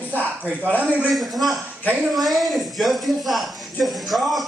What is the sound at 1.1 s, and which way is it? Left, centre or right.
A woman's voice, centre.